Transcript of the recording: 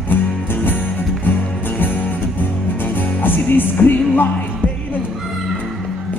I see this green light, baby.